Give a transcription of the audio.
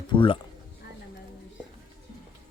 ஃபுல்லாக.